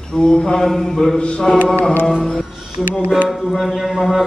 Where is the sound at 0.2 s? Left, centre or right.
Left.